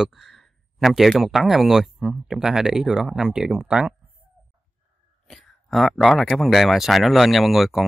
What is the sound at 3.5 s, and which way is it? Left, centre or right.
Speech, right.